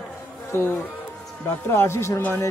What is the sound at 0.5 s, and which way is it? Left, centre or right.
Speech, left.